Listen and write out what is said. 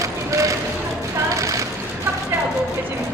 팀을 탑재하고 계십니다.